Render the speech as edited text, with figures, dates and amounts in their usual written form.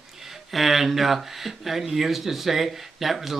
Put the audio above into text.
And he used to say that was the